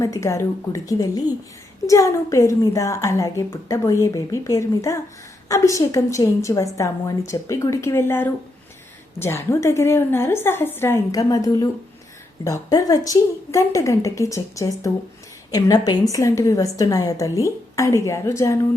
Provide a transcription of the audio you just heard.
గారు గుడికి వెళ్ళి జాను పేరు మీద అలాగే పుట్టబోయే బేబీ పేరు మీద అభిషేకం చేయించి వస్తాము అని చెప్పి గుడికి వెళ్ళారు. జాను దగ్గరే ఉన్నారు సహస్ర ఇంకా మధులు. డాక్టర్ వచ్చి గంట గంటకి చెక్ చేస్తూ, ఏమన్నా పెయిన్స్ లాంటివి వస్తున్నాయా తల్లి అడిగారు జాను.